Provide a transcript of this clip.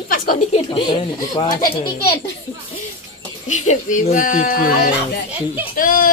Kipas kok dikit. Katanya dikipas. Ada dikit. Happy birthday to.